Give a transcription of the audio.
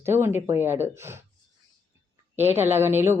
ఉండిపోయాడు. ఏటలాగా నిలువు.